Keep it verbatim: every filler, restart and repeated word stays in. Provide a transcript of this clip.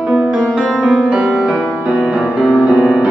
(no speech)